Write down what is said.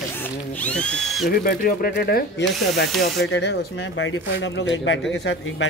ये भी battery operated है? Yes sir, battery operated है। उसमें बाय डिफॉल्ट हम लोग एक बैटरी के साथ एक बैटरी।